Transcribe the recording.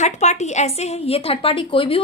Third party ऐसे है, ये थर्ड पार्टी कोई भी हो।